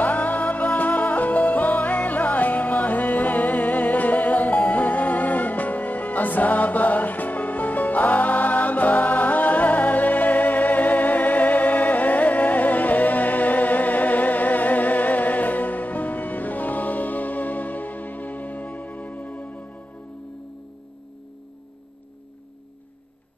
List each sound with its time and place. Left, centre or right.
0.0 s music: left